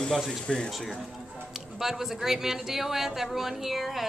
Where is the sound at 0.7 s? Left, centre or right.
Centre.